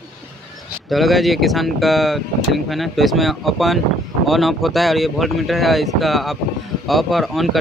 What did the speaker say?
तो hello guys, ये किसान का सीलिंग फैन है। तो इसमें open on off होता है और ये वोल्ट मीटर है, इसका आप ऑफ और ऑन कर।